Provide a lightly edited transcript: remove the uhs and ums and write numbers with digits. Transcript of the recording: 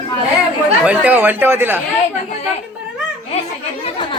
वलटेवा वलटेवा तिला.